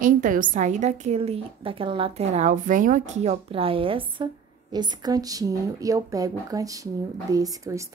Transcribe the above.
Então, eu saí daquela lateral, venho aqui, ó, pra esse cantinho, e eu pego o cantinho desse que eu